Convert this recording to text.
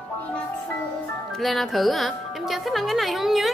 Lena thử hả? Em cho thích ăn cái này không nhá?